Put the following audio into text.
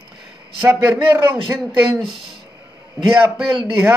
Sa pirmirong sentence, giapil diha.